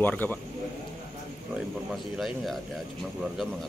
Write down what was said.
Keluarga, Pak? Kalau informasi lain nggak ada, cuma keluarga mengatakan.